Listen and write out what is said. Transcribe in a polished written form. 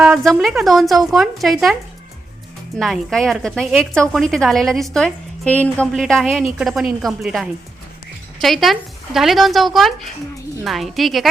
जमले का दोन चौकोन चैतन? नाही, काही हरकत नाही. एक चौकोन इथे झालेला दिसतोय, हे इनकम्प्लीट आहे आणि इकडं पण इनकम्प्लीट आहे. चैतन, झाले दोन चौकोन? नाही, ठीक आहे.